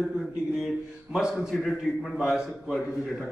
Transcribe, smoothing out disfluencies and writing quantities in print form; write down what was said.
To integrate, must consider treatment bias if qualitative data.